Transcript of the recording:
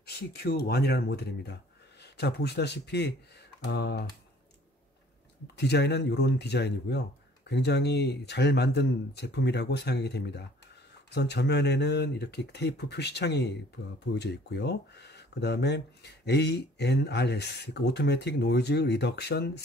CQ1이라는 모델입니다. 자, 보시다시피 디자인은 이런 디자인이고요. 굉장히 잘 만든 제품이라고 생각이 됩니다. 우선 전면에는 이렇게 테이프 표시창이 보여져 있고요. 그 다음에 ANRS, Automatic Noise Reduction.